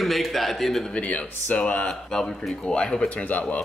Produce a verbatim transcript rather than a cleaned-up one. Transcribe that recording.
Make that at the end of the video. So uh, that'll be pretty cool. I hope it turns out well.